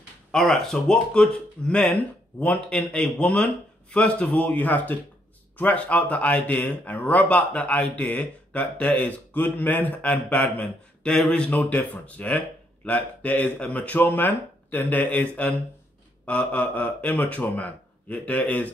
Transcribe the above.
All right, so what good men want in a woman? First of all, you have to scratch out the idea and rub out the idea that there is good men and bad men. There is no difference, yeah? Like, there is a mature man, then there is an immature man. Yeah, there is